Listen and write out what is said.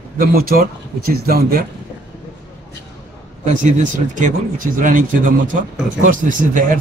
The motor, which is down there. You can see this red cable, which is running to the motor. Of course, this is the air.